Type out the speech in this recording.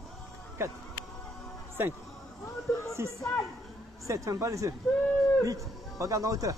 4, 5, 6, 7, ferme pas les yeux. 8, regarde en hauteur.